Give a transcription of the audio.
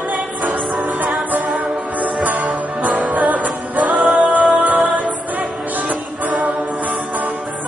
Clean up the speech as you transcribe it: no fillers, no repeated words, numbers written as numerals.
Steady she goes.